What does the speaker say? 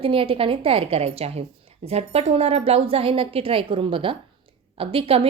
या ठिकाणी तयार करायचे आहे. झटपट होणारा ब्लाऊज आहे, नक्की ट्राय करून बघा. अगदी कमी.